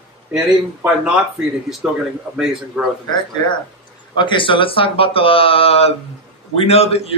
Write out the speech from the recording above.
And even by not feeding, he's still getting amazing growth. Heck yeah. Okay, so let's talk about the. We know that